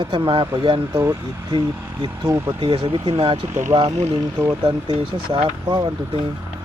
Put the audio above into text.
damāpayanto iddhūpadesavidhinā jitavā munindo tantejasā bhavatu te